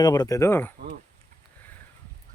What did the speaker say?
ಬರುತ್ತೆ ಇದು.